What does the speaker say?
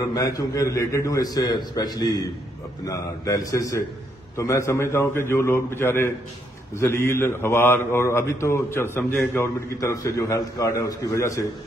मैं चूंकि रिलेटेड हूँ इससे, स्पेशली अपना डायलिसिस से, तो मैं समझता हूँ कि जो लोग बेचारे जलील ख्वार, और अभी तो समझे गवर्नमेंट की तरफ से जो हेल्थ कार्ड है उसकी वजह से।